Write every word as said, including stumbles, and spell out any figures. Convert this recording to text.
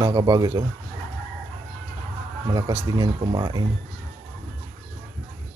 Mga kabagis, oh. Malakas din yan kumain.